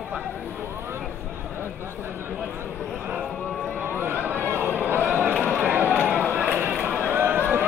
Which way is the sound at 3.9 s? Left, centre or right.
Right.